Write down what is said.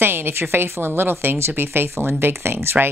Saying, if you're faithful in little things, you'll be faithful in big things, right?